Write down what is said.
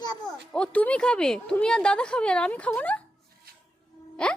ও তুমি খাবে, তুমি আর দাদা খাবে, আর আমি খাবো না? হ্যাঁ।